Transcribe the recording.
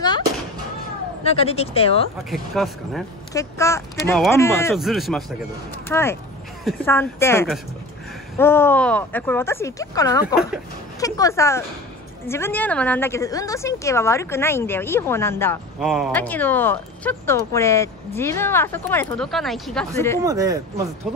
がなんか出てきたよ。あ、結果っすかね。結果。まあワンマンちょっとズルしましたけど。はい。3点。おお、これ私いけっかな。なんか結構さ、自分で言うのもなんだけど、運動神経は悪くないんだよ。いい方なんだ。だけどちょっとこれ自分はあそこまで届かない気がする。あそこまでまず届